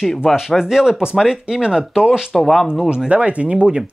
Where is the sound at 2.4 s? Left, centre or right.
Centre.